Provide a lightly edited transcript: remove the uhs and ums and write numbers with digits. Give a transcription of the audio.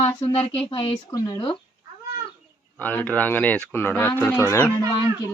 Sundar cafe వేసుకున్నాడు. Already రాగానే వేసుకున్నాడు అత్తడితోనే. వాంకిల్.